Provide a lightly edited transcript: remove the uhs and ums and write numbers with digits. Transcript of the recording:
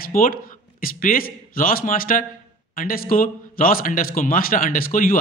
Export space ROS master underscore ROS underscore master underscore.